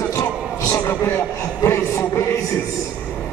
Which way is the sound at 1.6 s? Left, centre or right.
Left.